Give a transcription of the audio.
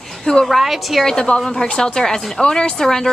Who arrived here at the Baldwin Park Shelter as an owner surrender.